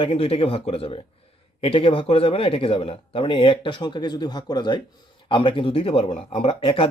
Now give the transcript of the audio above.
কিন্তু এটাকে ভাগ করা যাবে, এটাকে ভাগ করা যাবে না, এটাকে যাবে না। তার মানে একটা সংখ্যাকে যদি ভাগ করা যায় আমরা কিন্তু দিতে পারবো না, আমরা একাধিক।